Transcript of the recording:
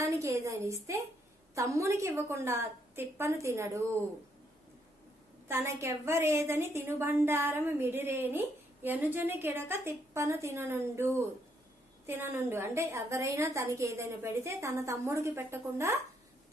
ఏదైనా ఇస్తే తమ్మునికి ఇవ్వకుండా తిప్పను తినడు. తనకెవ్వరేదని తినుబండారము మిడిరేని యనుజని కిడక తిప్పన తిననుండు. అంటే ఎవరైనా తనకి ఏదైనా పెడితే తన తమ్ముడికి పెట్టకుండా.